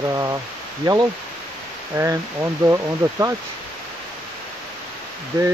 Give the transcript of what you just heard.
Yellow, and on the touch they